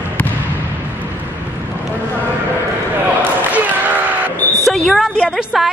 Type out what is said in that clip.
So you're on the other side?